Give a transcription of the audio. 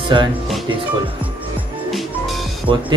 Kesan ponteng sekolah. Ponteng.